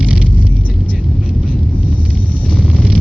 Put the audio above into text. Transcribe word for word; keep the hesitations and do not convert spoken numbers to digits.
สี่เจ็ดเจ็ดแปดแปด